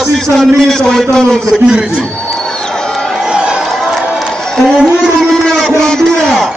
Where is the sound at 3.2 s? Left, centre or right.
Centre.